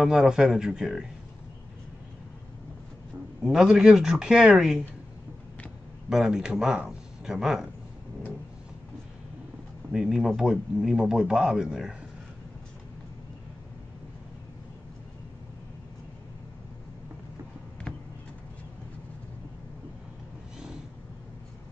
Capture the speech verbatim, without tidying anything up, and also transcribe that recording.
I'm not a fan of Drew Carey. Nothing against Drew Carey, but I mean, come on, come on. Need, need my boy, need my boy Bob in there.